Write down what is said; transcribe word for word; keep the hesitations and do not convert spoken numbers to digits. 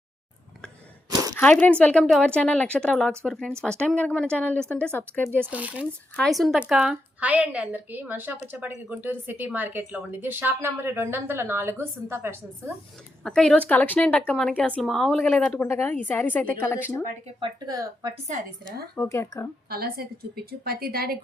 Hi friends, welcome to our channel Nakshatra Vlogs for friends. First time కనుక మన channel చూస్తుంటే subscribe చేసుకోండి friends. Hi సునీతక్క. Hi అండి అందరికి. మన షాప్ వచ్చేపటికి గుంటూరు సిటీ మార్కెట్ లో ఉండిద్ది. షాప్ నెంబర్ రెండు వందల నాలుగు, సునీత ఫ్యాషన్స్. అక్క, ఈరోజు కలెక్షన్ ఏంటి అక్క మనకి? అసలు మామూలుగా లేదనుకుంటా ఈ శారీస్ అయితే కలెక్షన్. వచ్చేపాటికి పట్టు పట్టు శారీస్ రా. ఓకే అక్క. కలర్స్ అయితే చూపించు ప్రతి దానికి.